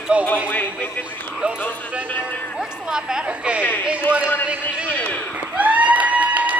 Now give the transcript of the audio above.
Oh, wait, no suspender. Works a lot better. Okay, thing one and thing two.